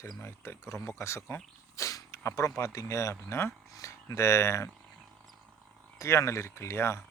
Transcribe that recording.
தெரியுமா? ரொம்ப கசக்கும். அப்புறம் பார்த்தீங்க அப்படின்னா இந்த கீழாநெல்லி இருக்கு இல்லையா?